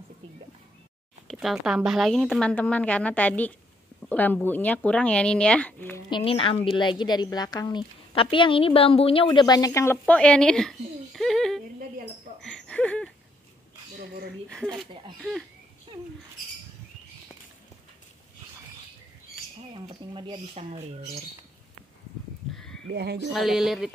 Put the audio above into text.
Masih 3. Kita tambah lagi nih teman-teman, karena tadi bambunya kurang ya Nin ya. Iya. Ini ambil lagi dari belakang nih. Tapi yang ini bambunya udah banyak yang lepok ya Nin. Biarin dia lepok. Boro-boro diikat ya. Oh, yang penting mah dia bisa ngelilir. Biasanya juga ngelilir di